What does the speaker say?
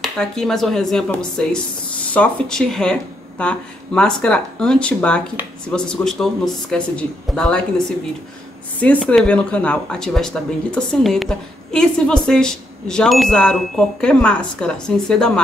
Tá aqui mais uma resenha pra vocês, Soft Hair, tá? Máscara anti-baque. Se vocês gostou, não se esqueça de dar like nesse vídeo, se inscrever no canal, ativar esta bendita sineta. E se vocês já usaram qualquer máscara sem ser da